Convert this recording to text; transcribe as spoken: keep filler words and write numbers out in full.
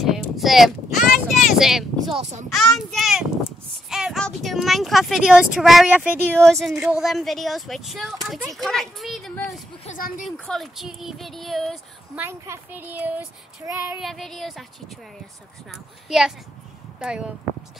Same. And um, Same. He's awesome. And um, um, I'll be doing Minecraft videos, Terraria videos, and all them videos. Which which So I bet you you comment. like me the most because I'm doing Call of Duty videos, Minecraft videos, Terraria videos. Actually, Terraria sucks now. Yes. Very well.